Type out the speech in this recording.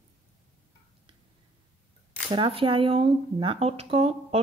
Trafiają na oczko.